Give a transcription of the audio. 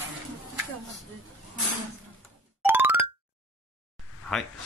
はい。